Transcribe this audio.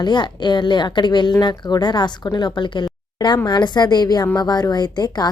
అక్కడికి వెళ్ళినాక కూడా రాసుకొని లోపలికి వెళ్ళాలి. ఇక్కడ మానసాదేవి అమ్మవారు అయితే.